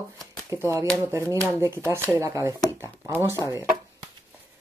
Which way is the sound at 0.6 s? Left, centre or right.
Right.